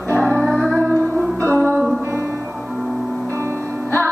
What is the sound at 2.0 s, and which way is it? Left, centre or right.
Music, right.